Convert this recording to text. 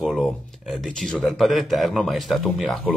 Deciso dal Padre Eterno, ma è stato un miracolo.